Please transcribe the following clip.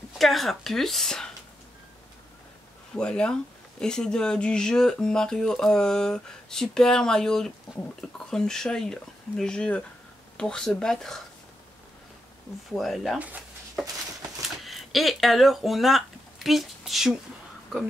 Carapuce. Voilà. Et c'est du jeu Mario Super Mario Sunshine, le jeu pour se battre. Voilà. Et alors on a Pichu, comme